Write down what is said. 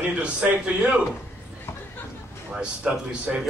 Need to say to you, my studly savior.